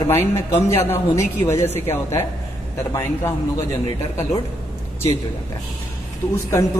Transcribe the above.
Turbine में कम ज़्यादा होने की वजह से क्या होता है, टरबाइन का हम लोग का जनरेटर का लोड चेंज हो जाता है। तो उस कंट्रोल।